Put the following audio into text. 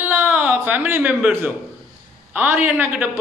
எல்லா ஃபேமிலி மெம்பர்ஸும் ஆரியண்ணா கிட்ட.